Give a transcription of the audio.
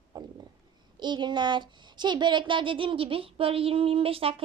Alayım ben. İyi günler. Şey börekler dediğim gibi böyle 20-25 dakika.